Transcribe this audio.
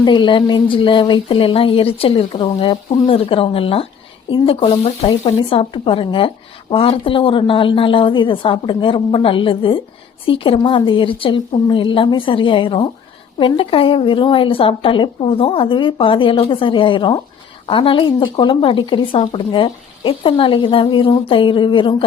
தொண்டையில், நெஞ்சில், வயிற்றுல எல்லாம் எரிச்சல் இருக்கிறவங்க, புண்ணு இருக்கிறவங்கெல்லாம் இந்த குழம்பை ட்ரை பண்ணி சாப்பிட்டு பாருங்கள். வாரத்தில் ஒரு 4 நாளாவது இதை சாப்பிடுங்க, ரொம்ப நல்லது. சீக்கிரமாக அந்த எரிச்சல், புண்ணு எல்லாமே சரியாயிரும். வெண்டைக்காயை வெறும் வாயில் சாப்பிட்டாலே போதும், அதுவே பாதி அளவுக்கு சரியாயிரும். ஆனாலும் இந்த குழம்பு அடிக்கடி சாப்பிடுங்க. எத்தனை நாளைக்கு தான் வெறும் தயிர், வெறும்